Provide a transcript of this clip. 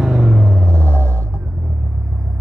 (no speech)